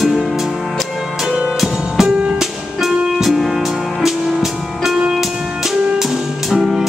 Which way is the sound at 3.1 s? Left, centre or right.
Centre.